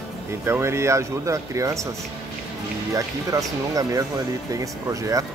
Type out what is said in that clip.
Então ele ajuda crianças e aqui em Pirassununga mesmo ele tem esse projeto.